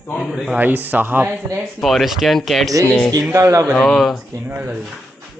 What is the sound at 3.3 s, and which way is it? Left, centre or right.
Speech, right.